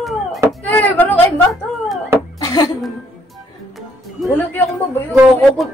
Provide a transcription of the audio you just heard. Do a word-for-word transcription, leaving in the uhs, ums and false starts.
Eh, parang kayong bata. Wala kaya akong babayo. Goko.